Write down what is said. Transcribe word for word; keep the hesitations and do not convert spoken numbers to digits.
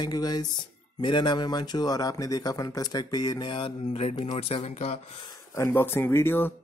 Thank you guys. मेरा नाम है हिमांशु और आपने देखा fun plus take पे ये नया Redmi Note seven का अनबॉक्सिंग वीडियो।